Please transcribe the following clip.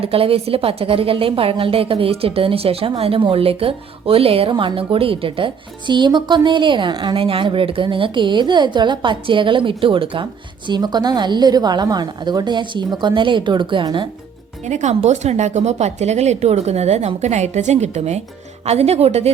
അടുക്കള വേസ്റ്റിൽ പച്ചക്കറികളുടെയും പഴങ്ങളുടെയൊക്കെ വേസ്റ്റ് ഇട്ടതിന് ശേഷം അതിന്റെ മുകളിലേക്ക് ഒരു ലെയർ മണ്ണും കൂടി ഇട്ടിട്ട് ശീമക്കൊന്നയിലയാണ് ഞാനിവിടെ എടുക്കുന്നത്. നിങ്ങൾക്ക് ഏത് തരത്തിലുള്ള പച്ചിലകളും ഇട്ട് കൊടുക്കാം. ശീമക്കൊന്ന നല്ലൊരു വളമാണ്. അതുകൊണ്ട് ഞാൻ ശീമക്കൊന്നയില ഇട്ട് കൊടുക്കുകയാണ്. ഇങ്ങനെ കമ്പോസ്റ്റ് ഉണ്ടാക്കുമ്പോൾ പച്ചിലകൾ ഇട്ട് കൊടുക്കുന്നത് നമുക്ക് നൈട്രജൻ കിട്ടുമേ. അതിന്റെ കൂട്ടത്തിൽ